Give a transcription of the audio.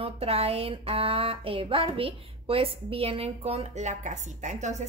Traen a Barbie, pues vienen con la casita. Entonces